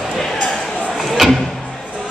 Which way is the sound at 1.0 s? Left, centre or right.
Centre.